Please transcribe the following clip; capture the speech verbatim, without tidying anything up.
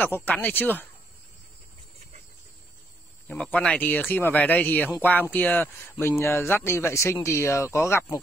Là có cắn hay chưa. Nhưng mà con này thì khi mà về đây thì hôm qua hôm kia mình dắt đi vệ sinh thì có gặp một.